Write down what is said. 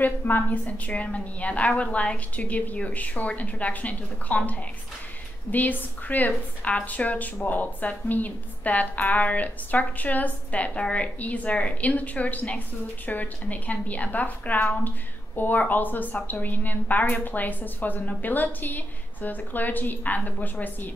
Crypt mummies in Germany, and I would like to give you a short introduction into the context. These crypts are church vaults. That means that are structures that are either in the church, next to the church, and they can be above ground or also subterranean burial places for the nobility, so the clergy and the bourgeoisie.